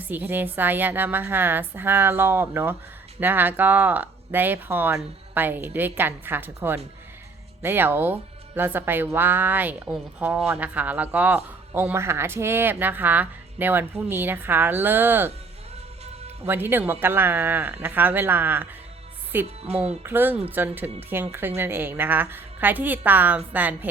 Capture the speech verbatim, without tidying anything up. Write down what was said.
ศรีคเนสายะนามหาห้ารอบเนาะนะคะ ก็ได้พรไปด้วยกันค่ะทุกคน และเดี๋ยวเราจะไปไหว้องค์พ่อนะคะ แล้วก็องค์มหาเทพนะคะ ในวันพรุ่งนี้นะคะเลิก วันที่ หนึ่ง มกรานะคะ เวลา สิบโมงครึ่งจนถึงเที่ยงครึ่งนั่นเองนะคะ ใครที่ติดตามแฟนเพ